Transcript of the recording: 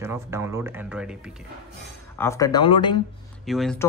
Of download Android APK. After downloading, you install.